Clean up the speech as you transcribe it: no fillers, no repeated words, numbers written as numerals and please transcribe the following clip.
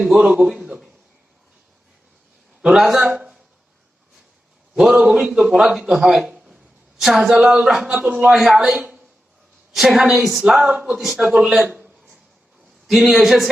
গৌর গোবিন্দকে। তো রাজা গৌর গোবিন্দ পরাজিত হয়। শাহজালাল রহমাতুল্লাহ আলাইহি সেখানে ইসলাম প্রতিষ্ঠা করলেন। তিনি এসেছেন।